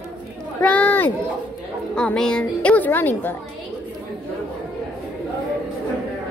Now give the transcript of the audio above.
Run! Oh man, it was running, but.